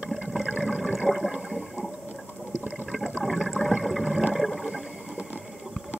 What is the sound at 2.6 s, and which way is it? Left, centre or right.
Toilet flush, centre.